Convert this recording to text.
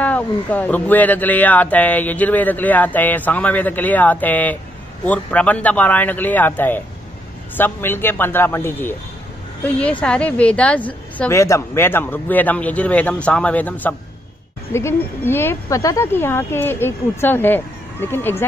उनका? ऋग्वेद के लिए आता है, यजुर्वेद के लिए आता है, सामवेद के लिए आता है और प्रबंध पारायण के लिए आता है। सब मिलके 15 पंडित जी है। तो ये सारे वेदास सब? वेदम, ऋग्वेदम, यजुर्वेदम, सामवेदम सब। लेकिन ये पता था कि यहाँ के एक उत्सव है, लेकिन एग्जैक्ट।